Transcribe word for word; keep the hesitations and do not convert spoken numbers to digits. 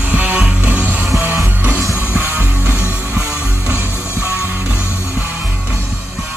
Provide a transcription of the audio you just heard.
(no speech)